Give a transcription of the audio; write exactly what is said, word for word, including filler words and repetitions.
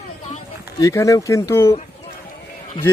এখানেও কিন্তু।